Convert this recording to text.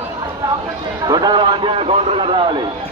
దొడ్డారం Anjaneya counter గారు రావాలి.